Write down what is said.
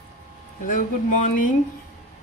Hello, good morning.